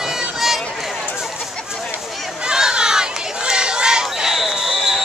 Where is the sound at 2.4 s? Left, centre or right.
Centre.